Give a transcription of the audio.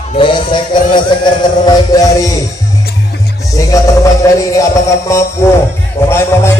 Leseker terbaik dari Singa terbaik dari ini, apakah mampu pemain-pemain?